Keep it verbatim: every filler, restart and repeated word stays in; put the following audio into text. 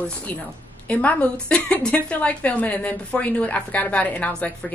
Was, you know, in my moods, didn't feel like filming, and then before you knew it, I forgot about it, and I was like, forget.